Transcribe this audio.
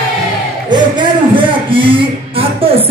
Eu quero ver aqui a torcida.